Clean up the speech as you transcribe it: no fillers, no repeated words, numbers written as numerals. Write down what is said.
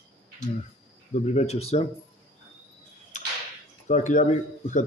Добрый вечер всем. Так, я бы.